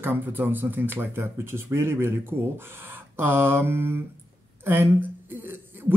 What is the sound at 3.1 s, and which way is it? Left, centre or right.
Speech, right.